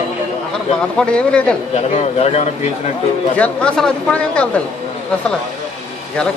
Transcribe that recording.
అసలు బాధ కూడా ఏమీ లేదండి. జలగేమైనా పీల్చినట్టు? అసలు అది కూడా ఏం తెలదండి అసలు. జల.